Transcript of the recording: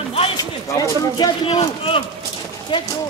Centru, centru! Centru!